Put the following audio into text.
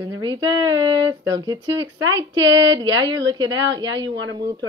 In the reverse, don't get too excited. Yeah, you're looking out. Yeah, you want to move toward.